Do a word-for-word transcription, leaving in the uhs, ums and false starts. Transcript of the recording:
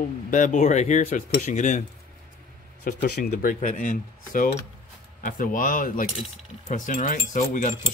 Bad boy right here starts pushing it in. Starts pushing the brake pad in. So after a while, like it's pressed in, right? So we gotta push.